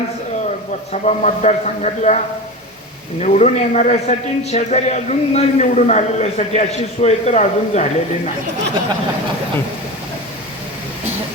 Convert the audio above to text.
सभा मतदारसंघातल्या निवडून येणाऱ्यासाठी आणि शेजारी अजून न निवडून आलेल्यासाठी अशी सोय तर अजून झालेली नाही.